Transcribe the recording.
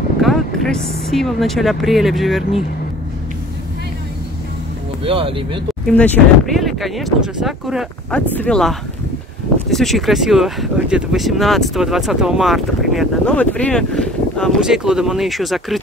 Как красиво в начале апреля в Живерни. И в начале апреля, конечно, уже сакура отцвела. Здесь очень красиво где-то 18-20 марта примерно. Но в это время музей Клода Моне еще закрыт.